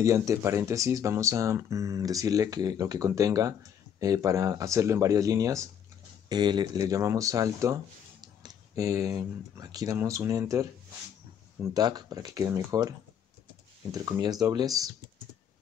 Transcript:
Mediante paréntesis vamos a decirle que lo que contenga, para hacerlo en varias líneas. Le llamamos salto. Aquí damos un enter, un tag para que quede mejor, entre comillas dobles.